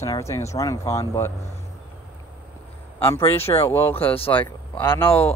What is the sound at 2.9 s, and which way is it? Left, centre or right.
Speech, centre.